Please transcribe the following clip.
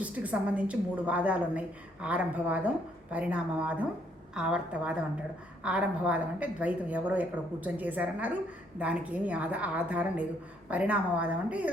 సృష్టికి సంబంధించి 3 వాదాలు ఉన్నాయి. ఆరంభవాదం, పరిణామవాదం, ఆవర్తవాదం అంటాడు. ఆరంభవాదం అంటే ద్వైతం, ఎవరో ఎక్కడ కూర్చొని చేశారన్నారు, దానికి ఏమీ ఆధారం లేదు. పరిణామవాదం అంటే